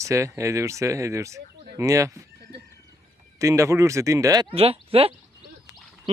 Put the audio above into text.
এই যে উঠছে, এই যে উঠছে, নিয়া তিনটা ফুটি উঠছে, তিনটা। যা যা।